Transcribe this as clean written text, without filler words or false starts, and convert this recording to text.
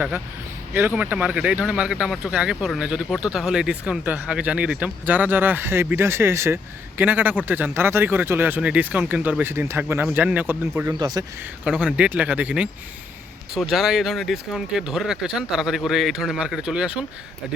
টাকা। এরকম একটা মার্কেট, এই ধরনের মার্কেট আমার চোখে আগে পড়ে না, যদি পড়তো তাহলে এই ডিসকাউন্টটা আগে জানিয়ে দিতাম। যারা যারা এই বিদেশে এসে কেনাকাটা করতে চান তাড়াতাড়ি করে চলে আসুন, এই ডিসকাউন্ট কিন্তু আর বেশি দিন থাকবে না। আমি জানি না কতদিন পর্যন্ত আছে, কারণ ওখানে ডেট লেখা দেখিনি। সো যারা এই ধরনের ডিসকাউন্টকে ধরে রাখতে চান তাড়াতাড়ি করে এই ধরনের মার্কেটে চলে আসুন।